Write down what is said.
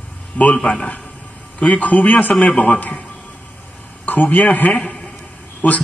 बोल पाना, क्योंकि खूबियां सब में बहुत हैं, खूबियां हैं उस।